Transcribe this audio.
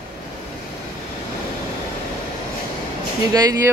ये गाइस ये।